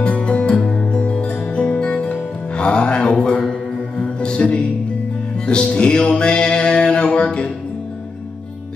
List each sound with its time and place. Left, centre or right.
0.0 s music: left